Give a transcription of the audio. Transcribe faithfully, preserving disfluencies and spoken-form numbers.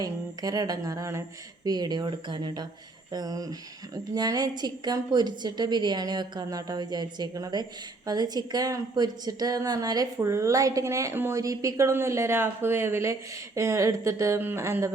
ഭയങ്കര ഇടങ്ങേറാണ് വീഡിയോ എടുക്കാൻ കേട്ടോ. ഞാൻ ചിക്കൻ പൊരിച്ചിട്ട് ബിരിയാണി വെക്കാമെന്നാട്ടോ വിചാരിച്ചേക്കണത്. അത് ചിക്കൻ പൊരിച്ചിട്ട് എന്ന് പറഞ്ഞാൽ ഫുള്ളായിട്ടിങ്ങനെ മൊരിപ്പിക്കണമൊന്നുമില്ല, ഒരു ഹാഫ് വേവിൽ എടുത്തിട്ട് എന്താ.